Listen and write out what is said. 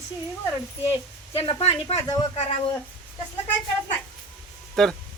शिळी ओरडते, त्यांना पाणी पाजावं करावं, तसलं काय कळत नाही. तर.